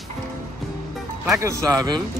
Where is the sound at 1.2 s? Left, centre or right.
Centre.